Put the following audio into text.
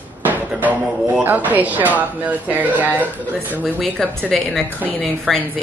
Like a normal walk. Okay, show off military guy. Listen, we wake up today in a cleaning frenzy.